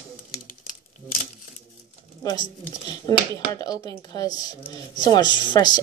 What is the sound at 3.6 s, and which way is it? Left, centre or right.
Speech, centre.